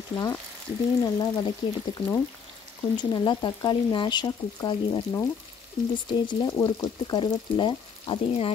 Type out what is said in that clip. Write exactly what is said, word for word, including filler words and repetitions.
இதையும் நல்லா வதக்கி எடுத்துக்கணும். கொஞ்சம் நல்லா தக்காளி மேஷாக குக் ஆகி வரணும். இந்த ஸ்டேஜில் ஒரு கொத்து கருவேப்பிலை அதையும் ஆட்.